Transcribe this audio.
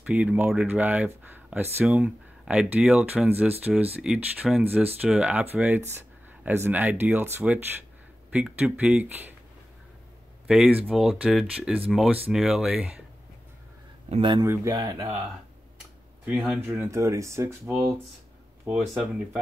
Speed motor drive. Assume ideal transistors. Each transistor operates as an ideal switch. Peak to peak phase voltage is most nearly. And then we've got 336 volts, 475.